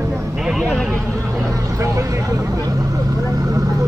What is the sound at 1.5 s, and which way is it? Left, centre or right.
Vehicle, right.